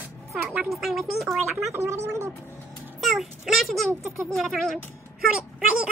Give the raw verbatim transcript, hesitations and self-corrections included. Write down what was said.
So y'all can just learn with me, or y'all can laugh at me, whatever you wanna do. So I'm gonna ask you again, just 'cause you know that's how I am. Hold it right here.